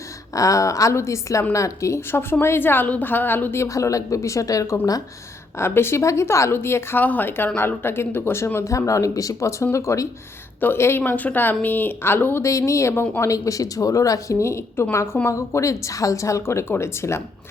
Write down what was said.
আলু দিছিলাম না আর কি। সবসময় যে আলু দিয়ে ভালো লাগবে বিষয়টা এরকম না, বেশিরভাগই তো আলু দিয়ে খাওয়া হয়, কারণ আলুটা কিন্তু গোশের মধ্যে আমরা অনেক বেশি পছন্দ করি। তো এই মাংসটা আমি আলুও দেইনি এবং অনেক বেশি ঝোলও রাখিনি, একটু মাখো মাখো করে ঝাল ঝাল করে করেছিলাম।